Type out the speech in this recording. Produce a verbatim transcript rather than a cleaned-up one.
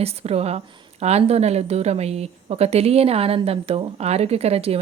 నిస్పృహ, ఆందోళనలు దూరమయ్యి ఒక తెలియని ఆనందంతో ఆరోగ్యకర జీవనం.